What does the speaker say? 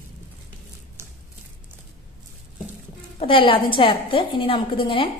അപ്പോൾ ഇതെല്ലാതും ചേർത്ത് ഇനി നമുക്കിതിങ്ങനെ